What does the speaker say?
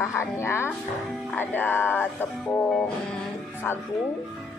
Bahannya ada tepung sagu,